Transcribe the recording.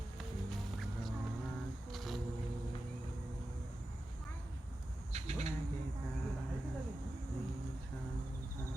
날개다.